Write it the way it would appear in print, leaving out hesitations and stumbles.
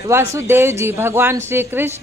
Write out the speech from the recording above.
वासुदेव जी भगवान श्री कृष्ण।